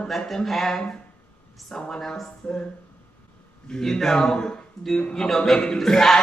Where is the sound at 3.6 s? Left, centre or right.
Centre.